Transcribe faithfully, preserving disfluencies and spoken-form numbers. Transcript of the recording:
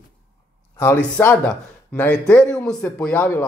Ali sada na Ethereumu se pojavila.